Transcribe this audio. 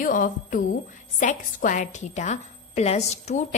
Of 2 sec square theta plus 2.